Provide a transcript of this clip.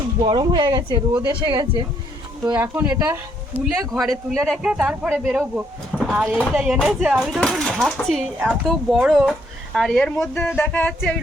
গরম হয়ে গেছে, রোদ এসে গেছে, তো এখন এটা তুলে ঘরে তুলে রেখে তারপরে বেরোবো। আর এইটা এনেছে, আমি তখন ভাবছি এত বড়, আর এর মধ্যে দেখা যাচ্ছে।